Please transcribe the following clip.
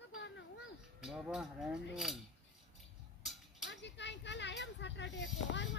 बाबा रहने दो। आज कहीं कल आए हम सैटरडे को और।